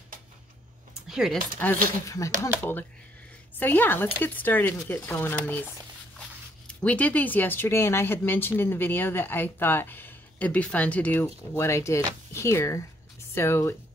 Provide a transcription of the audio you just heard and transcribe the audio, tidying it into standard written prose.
Here it is. I was looking for my bone folder. So yeah, let's get started and get going on these. We did these yesterday, and I had mentioned in the video that I thought it'd be fun to do what I did here. So